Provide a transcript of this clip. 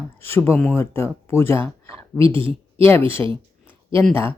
शुभमुहूर्त, पूजा विधी याविषयी. यंदा.